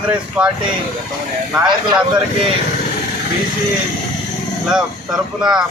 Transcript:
Congress party నాయకులందరికీ బీసీల తరఫున.